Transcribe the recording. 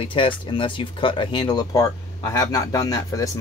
Test unless you've cut a handle apart. I have not done that for this.